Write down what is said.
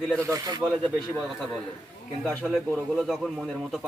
দিলে তো দর্শক বলে যে বেশি বড় কথা বলে, কিন্তু আসলে গরুগুলো যখন মনের মতো।